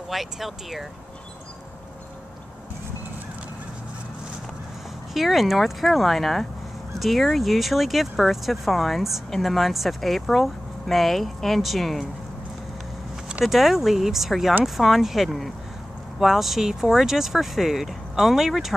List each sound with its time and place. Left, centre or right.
0.1 s speech: centre
5.1 s speech: centre
13.3 s speech: centre